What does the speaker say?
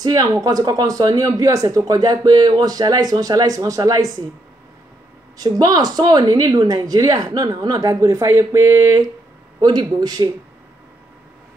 Tí àwọn kan ti kọ́kọ́ ń sọ ní bí ọ̀sẹ̀ tó kọjá pé wọ́n ṣaláìsí, wọ́n ṣaláìsí, wọ́n ṣaláìsí, ṣùgbọ́n ọ̀sán òní nílùú Nàìjíríà náà làwọn náà dágbére fáyé pé ó dìgbò ṣe.